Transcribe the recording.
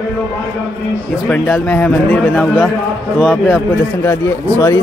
इस पंडाल में है मंदिर बना हुआ, तो वहाँ पे आपको दर्शन करा दिए। सॉरी।